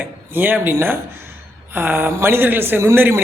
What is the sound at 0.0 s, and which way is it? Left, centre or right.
A man's voice, right.